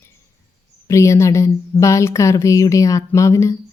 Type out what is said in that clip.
പ്രിയ നടൻ ബാൽ കാർവേയുടെ ആത്മാവിന്.